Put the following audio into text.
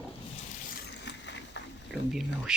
Lubimy.